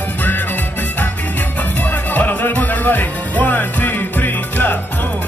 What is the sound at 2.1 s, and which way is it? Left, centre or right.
Music, left.